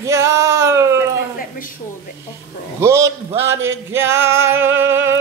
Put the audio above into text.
Girl. Let me show the okra. Good body girl.